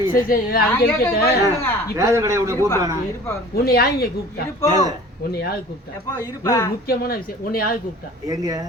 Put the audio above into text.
சரி சரி, அங்கே விக்கெட்டு. ரேஷன் கடையை உன்னை கூப்பிட்டானா? உன்னை யார் இங்க கூப்பிட்டா? உன்னை யாரு கூப்பிட்டா? எப்போ இருப்பா? முக்கியமான விஷயம், உன்னை யாரு கூப்பிட்டா? எங்க?